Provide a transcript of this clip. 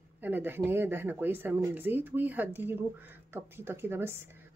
أنا دهناه دهنه كويسة من الزيت، وهديله تبطيطه كده بس.